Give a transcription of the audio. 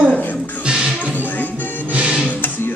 Kemco, AA,